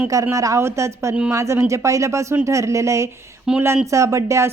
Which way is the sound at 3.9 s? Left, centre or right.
Right.